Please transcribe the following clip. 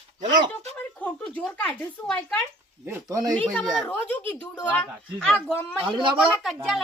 ચલો. આ જો કે વળી ખોટું જોર કાઢ્યું શું હોય કણ? મેં તો નહીં ભાઈ યાર. તમને રોજ હું કીધું ડોહા, વાત સાચી છે. આ ગામમાં હાલવી ના લોકોના કજ્જા.